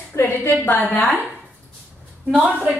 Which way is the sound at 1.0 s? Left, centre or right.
Centre.